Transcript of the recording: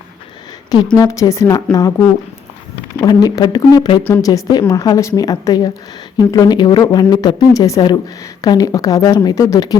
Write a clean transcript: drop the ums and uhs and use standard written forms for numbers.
Kidnap చేసిన నాగు వాడిని పట్టుకునే ప్రయత్నం చేస్తే మహాలక్ష్మి అత్తయ్య ఇంట్లోనే ఎవరో వాడిని తప్పించేశారు. కానీ ఒక ఆధారం అయితే దొరికింది.